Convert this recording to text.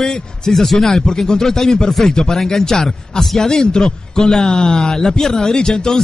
Sensacional, porque encontró el timing perfecto para enganchar hacia adentro con la pierna derecha entonces.